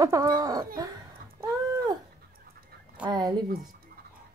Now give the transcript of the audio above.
Ah, I leave it.